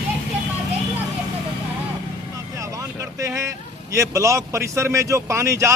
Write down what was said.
आह्वान करते हैं, ये ब्लॉक परिसर में जो पानी जा